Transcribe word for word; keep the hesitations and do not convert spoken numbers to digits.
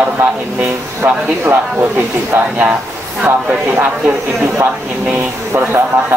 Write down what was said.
Dharma ini bangkitlah bodhicittanya sampai di akhir kehidupan ini bersama.